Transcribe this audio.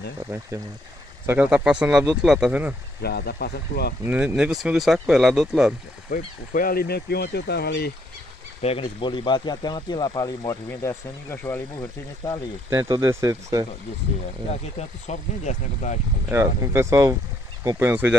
Né? Tá pra encher mais. Só que ela tá passando lá do outro lado, tá vendo? Já tá passando por lá. Nem por cima do saco, é lá do outro lado. Foi ali mesmo que ontem eu tava ali pegando esse bolibá, tinha até uma tilápia ali morta, vinha descendo, enganchou ali e morreu, não sei nem se tá ali. Tentou descer pro céu. Descer, é. Aqui tanto sobe que nem desce, né? Quando tá É, como o pessoal acompanha os vídeos.